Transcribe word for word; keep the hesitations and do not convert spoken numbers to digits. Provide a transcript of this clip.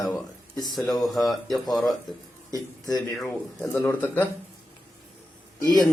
ഇസ്ലൗഹ, ഇഖറ, ഇത്തബിഉ എന്നുള്ളിടത്തൊക്കെ ഈ.